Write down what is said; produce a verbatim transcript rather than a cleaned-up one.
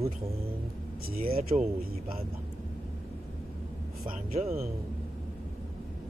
如同桀纣一般吧。反正。